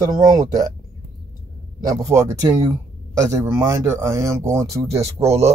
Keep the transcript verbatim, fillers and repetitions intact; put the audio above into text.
Nothing wrong with that. Now, before I continue, as a reminder, I am going to just scroll up.